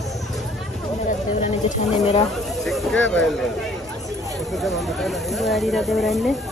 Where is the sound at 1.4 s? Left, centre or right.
Left.